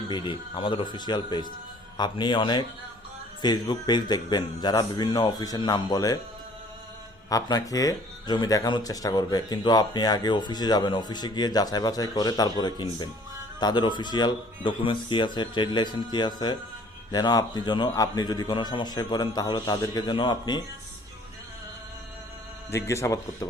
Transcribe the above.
BD আমাদের official page. আপনি অনেক ফেসবুক পেজ দেখবেন যারা বিভিন্ন অফিসের নাম বলে আপনাকে জমি দেখানোর চেষ্টা করবে, কিন্তু আপনি আগে অফিসে যাবেন, অফিসে গিয়ে যাচাই বাছাই করে তারপরে কিনবেন। তাদের অফিসিয়াল ডকুমেন্টস কী আছে, ট্রেড লাইসেন্স কী আছে, যেন আপনি যদি কোনো সমস্যায় পড়েন তাহলে তাদেরকে যেন আপনি জিজ্ঞাসাবাদ করতে পারেন।